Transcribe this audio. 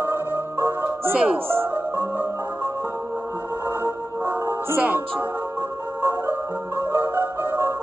6, 7.